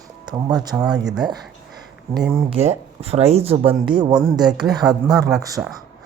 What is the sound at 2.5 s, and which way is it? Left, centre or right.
Speech, right.